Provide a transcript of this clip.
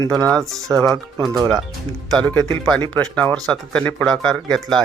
आंदोलनात सहभाग नोंदवला. तालुक्यातील पाणी प्रश्नावर सातत्याने पुढाकार घेतला.